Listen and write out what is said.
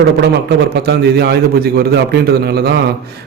படம் அக்டோபர் 10ஆம் தேதி ஆயுத பூஜைக்கு வருது அப்படின்றதுனால தான்.